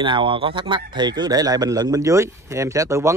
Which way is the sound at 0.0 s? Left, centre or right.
Centre.